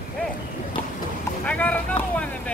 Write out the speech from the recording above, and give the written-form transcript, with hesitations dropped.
Hey, I got another one in there.